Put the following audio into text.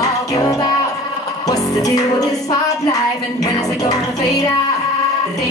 Talk about what's the deal with this pop life and when is it gonna fade out?